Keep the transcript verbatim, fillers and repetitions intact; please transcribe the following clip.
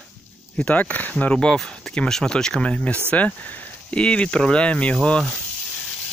І так, нарубав такими шматочками м'ясце і відправляємо його.